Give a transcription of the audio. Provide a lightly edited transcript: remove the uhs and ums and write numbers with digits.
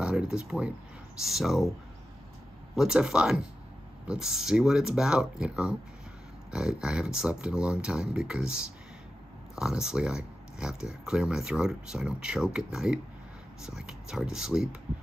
About it at this point. So let's have fun. Let's see what it's about, you know? I haven't slept in a long time because honestly, I have to clear my throat so I don't choke at night. So it's hard to sleep.